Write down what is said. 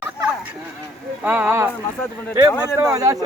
Massage பண்ற. ஏய், மொத்தமா.